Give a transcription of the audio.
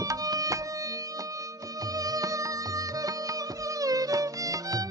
(no speech)